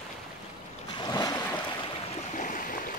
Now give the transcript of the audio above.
(no speech)